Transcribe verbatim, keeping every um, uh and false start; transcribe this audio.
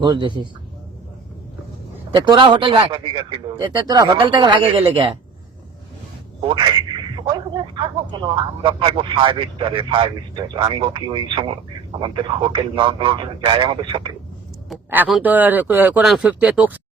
ঘুষ দিছিস। তে তোরা হোটেল ভাগ সাংবাদিক ছিল। তে- তে তোরা হোটেল থেকে ভাগে গেলে কে? ওটাই। ওই হোটেলে থাকবো কেন? আমরা থাকবো ফাইভ স্টারে, ফাইভ স্টার। আমগো কি ওই সময় আমাদের হোটেল নর্মাল হোটেলে যায় আমাদের সাথে? এখন তো কোরআন শরীফ তোকে।